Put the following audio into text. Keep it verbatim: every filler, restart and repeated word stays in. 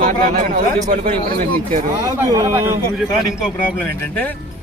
వాళ్ళు కూడా ఇన్ఫర్మేషన్ ఇచ్చారు. సార్, ఇంకో ప్రాబ్లం ఏంటంటే.